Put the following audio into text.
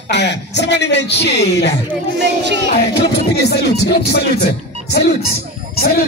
Aya, sema nimechill. Aya, kila mtu pige salute, kila mtu salute. Salute. Salute.